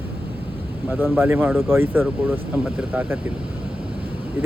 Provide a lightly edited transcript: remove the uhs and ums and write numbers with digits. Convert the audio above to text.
ಮತ್ತೊಂದು ಬಾಲಿ ಮಾಡೋಕೆ 5,000 ಕೊಡೋಷ್ಟು ನಮ್ಮ ಹತ್ರ ತಾಕತ್ತಿಲ್ಲ.